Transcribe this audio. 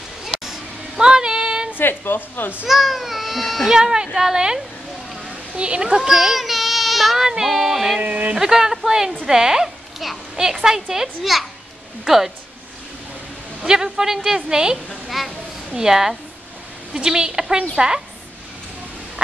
Morning! Say it to both of us. Morning. You alright, darling? You eating a cookie? Morning. Morning. Morning. Are we going on a plane today? Yeah. Are you excited? Yeah. Good. Did you have fun in Disney? Yes. Yes. Did you meet a princess?